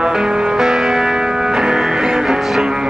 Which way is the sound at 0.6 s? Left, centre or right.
Centre.